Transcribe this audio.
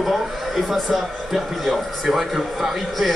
Banc et face à Perpignan. C'est vrai que Paris perd.